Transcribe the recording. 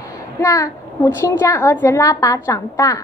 那母亲将儿子拉拔长大。